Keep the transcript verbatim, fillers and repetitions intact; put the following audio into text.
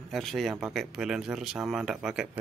R C yang pakai balancer sama tidak pakai.